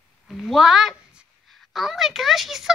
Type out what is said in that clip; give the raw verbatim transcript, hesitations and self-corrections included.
What? Oh my gosh, he's so